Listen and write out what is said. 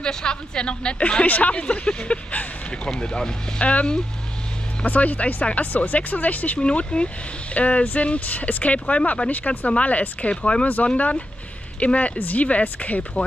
Wir schaffen es ja noch nicht mal. Ich schaff's. Wir kommen nicht an. Was soll ich jetzt eigentlich sagen? Achso, 66 Minuten sind Escape-Räume, aber nicht ganz normale Escape-Räume, sondern immersive Escape-Räume.